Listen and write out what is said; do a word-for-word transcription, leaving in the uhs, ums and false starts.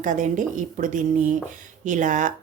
కదండి. ఇప్పుడు దీన్ని ఇలా.